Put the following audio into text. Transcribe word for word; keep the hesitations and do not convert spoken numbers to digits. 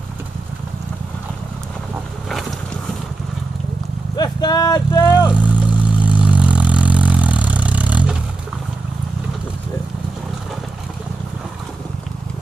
Left hand down!